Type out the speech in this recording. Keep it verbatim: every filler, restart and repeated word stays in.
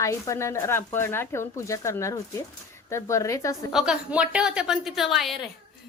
आई पण रामफळ ना ठेवून पूजा करणार होती, तर बरेच असं. हो का, मोठे होते पण तिथं वायर आहे.